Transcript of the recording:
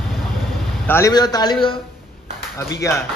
ताली बजाओ, ताली बजाओ। अभी क्या?